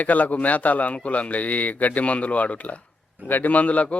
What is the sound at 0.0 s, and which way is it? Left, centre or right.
A man's voice, left.